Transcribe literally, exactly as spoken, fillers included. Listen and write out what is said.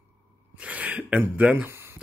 And then